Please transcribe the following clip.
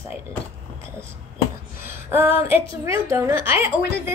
Excited because, yeah. It's a real donut. I ordered this.